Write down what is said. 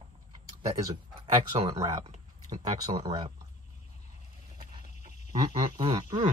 That is an excellent wrap. An excellent wrap.